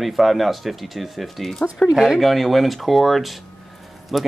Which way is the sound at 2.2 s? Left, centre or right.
Centre.